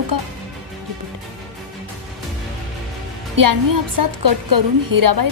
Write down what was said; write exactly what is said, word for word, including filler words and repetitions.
यांनी आपसात कट करून हिराबाई.